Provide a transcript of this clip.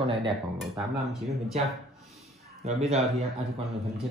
Con này đẹp khoảng độ 85-90%. Rồi bây giờ thì còn phần trên.